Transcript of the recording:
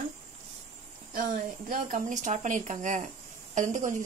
இதுதான் ஒரு company start பண்ணியிருக்காங்க. அது வந்து கொஞ்சம்.